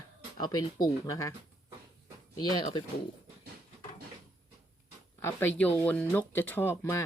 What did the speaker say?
เอาไปปลูกนะคะ แยกเอาไปปลูก เอาไปโยนนกจะชอบมาก